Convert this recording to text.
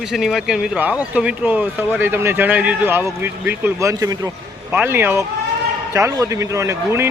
વિશેની વાત કરીએ મિત્રો, આવક તો મિત્રો સવારે તમને જણાવી દીધું, આવક બિલકુલ બંધ છે મિત્રો. પાલની આવક ચાલુ હતી મિત્રો અને ગુણી.